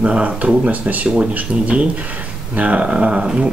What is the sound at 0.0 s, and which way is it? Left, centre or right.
Speech, right.